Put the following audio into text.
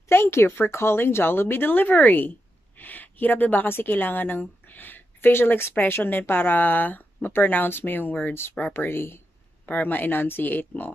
Thank you for calling Jollibee Delivery. Hirap diba kasi kailangan ng facial expression din para ma-pronounce mo yung words properly, para ma-enunciate mo.